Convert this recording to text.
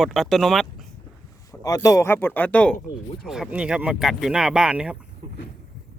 ปลดอัตโนมัติ ปลด auto ครับปลด auto โอ้โหโชว์ ครับนี่ครับมากัดอยู่หน้าบ้านนี่ครับ